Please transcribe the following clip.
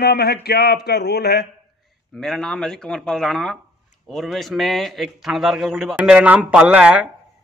नाम है, क्या आपका रोल है? मेरा नाम है जी कंवरपाल राणा और वे इसमें एक थानेदार का रोल। मेरा नाम पाला है।